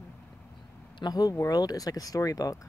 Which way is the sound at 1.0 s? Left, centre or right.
Left.